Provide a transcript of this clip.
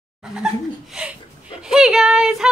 Hey guys,